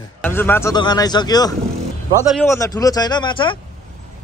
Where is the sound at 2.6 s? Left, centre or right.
Centre.